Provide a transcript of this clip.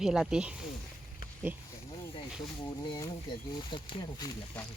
พี่ละติ แต่มันได้สมบูรณ์แน่มันจะอยู่ตะเพียงที่ละไป